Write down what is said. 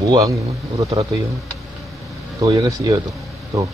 Buang ya mah urut ratu ya. Tuh ya guys, iya tuh. Tuh.